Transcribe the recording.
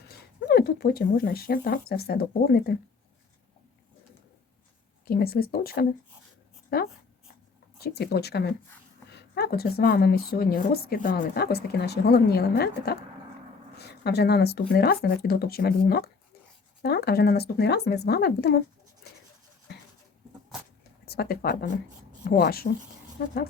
Ну і тут потім можна ще так це все доповнити якимись листочками, так, чи цвіточками. Так, отже, з вами ми сьогодні розкидали, так, ось такі наші головні елементи, так. А вже на наступний раз, на підготовчий малюнок, так, а вже на наступний раз ми з вами будемо працювати фарбами гуашу. Так.